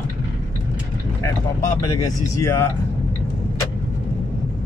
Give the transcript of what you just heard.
È probabile che si sia.